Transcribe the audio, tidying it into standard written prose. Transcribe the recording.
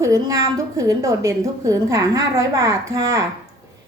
ผืนงามทุกผืนโดดเด่นทุกผืนค่ะ500 บาทค่ะ